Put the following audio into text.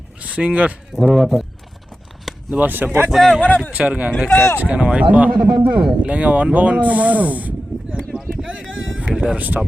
Single. ஒரு ஓட்டம். இந்த பால் ஸ்டெப் அவுட் பண்ணி அடிச்சாருங்க. அங்கே கேட்சுக்கான வாய்ப்பா? பந்து இல்லைங்க, ஒன் பவுன்ஸ். மாறும். Fielder stop.